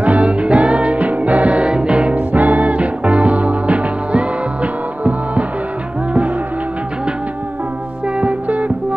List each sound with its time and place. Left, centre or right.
0.0 s music: right
2.1 s music: right
8.2 s music: right